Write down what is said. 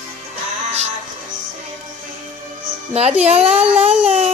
Nadia la la la.